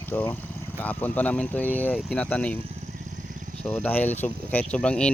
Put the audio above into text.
Ito, kahapon pa namin ito tinatanim. So dahil kahit sobrang init.